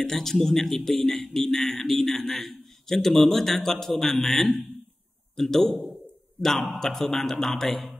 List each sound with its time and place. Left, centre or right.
0.0 s a man's voice: centre